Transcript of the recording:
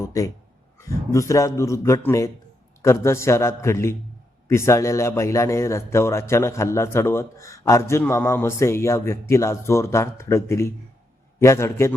होते. दुसऱ्या दुर्घटनेत कर्जत शहरात घडली. पिसाळलेल्या बैलाने रस्त्यावर अचानक हल्ला चढवत अर्जुन मामा म्हसे या व्यक्तीला जोरदार धडक दिली. या धडकेत.